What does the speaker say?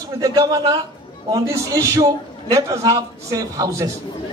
With the governor on this issue, let us have safe houses.